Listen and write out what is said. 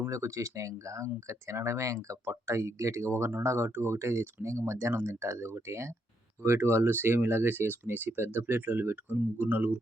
Room లోకి వచ్చేసిన. ఇంకా తినడమే. ఇంకా పొట్ట ఇగ్గేటిగా ఒకటి కాబట్టి ఒకటే తెచ్చుకుని ఇంకా మధ్యాహ్నం తింటా అది ఒకటి. కువైట్ వాళ్ళు సేమ్ ఇలాగే చేసుకునేసి పెద్ద ప్లేట్లలో పెట్టుకుని ముగ్గురు నలుగురు.